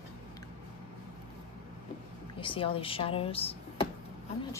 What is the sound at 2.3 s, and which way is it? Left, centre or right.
Speech, centre.